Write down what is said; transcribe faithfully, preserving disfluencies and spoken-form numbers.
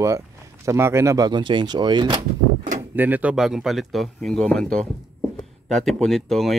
Sa makina, bagong change oil. Then ito, bagong palit to, yung goman to. Dati punit to, ngayon.